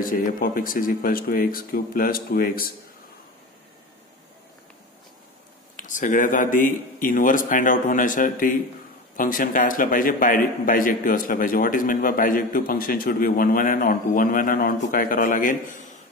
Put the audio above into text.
F of x is equals to x cube plus 2x. सगळ्यात आधी inverse find out होण्यासाठी function काय असलं पाहिजे? बायजेक्टिव्ह असलं पाहिजे. What is meant by bijective? Function should be 1 1 and onto. 1 1 and onto काय करावं लागेल?